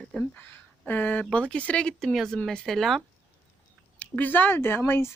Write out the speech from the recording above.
Balıkesir'e gittim yazın mesela. Güzeldi ama insan